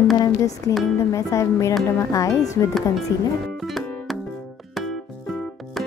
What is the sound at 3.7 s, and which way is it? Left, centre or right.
Music, centre.